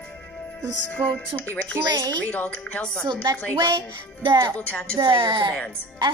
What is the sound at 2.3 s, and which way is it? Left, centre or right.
Speech, left.